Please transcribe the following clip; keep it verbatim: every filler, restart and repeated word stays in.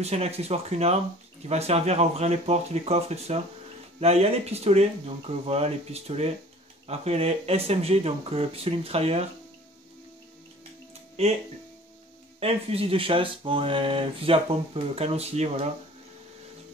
Un accessoire qu'une arme qui va servir à ouvrir les portes, les coffres et tout ça. Là, il y a les pistolets, donc euh, voilà les pistolets. Après les S M G, donc euh, pistolet mitrailleur. Et un fusil de chasse, bon, un fusil à pompe, euh, canon scié, voilà.